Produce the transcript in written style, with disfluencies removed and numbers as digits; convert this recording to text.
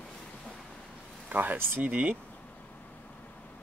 Car has CD.